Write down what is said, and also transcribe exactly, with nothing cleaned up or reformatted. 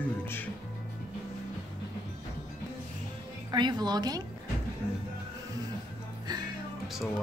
Huge. Are you vlogging? Mm. So.